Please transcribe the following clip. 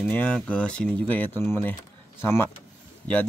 Ini ke sini juga ya teman-teman ya, sama. Jadi.